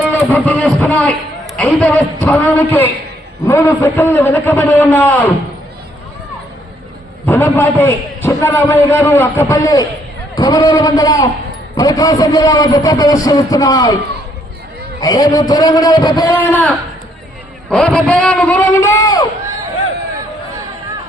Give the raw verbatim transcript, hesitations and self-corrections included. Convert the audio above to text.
పూర్తి చేసుకున్నాయి. ఐదవ స్థానానికి మూడు సెకండ్లు వెనుకబడి ఉన్నాయి. దునపాటి చిన్నరామయ్య గారు, అక్కపల్లి, కొమరోలు మండలం, ప్రకాశం జిల్లా జత ప్రదర్శిస్తున్నాయి. అయ్యా, నువ్వు దూరం ఉండాలి పెద్దయ్యా. ఓ పెద్దయ్యా, నువ్వు దూరం ఉండు.